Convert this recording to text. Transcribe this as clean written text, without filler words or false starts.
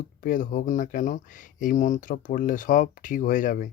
ভূত প্রেত হোক না কেন, এই মন্ত্র পড়লে সব ঠিক হয়ে যাবে।